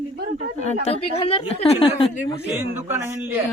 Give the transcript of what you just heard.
आता. टोपी घालणार. तीन दुकान हिंडली.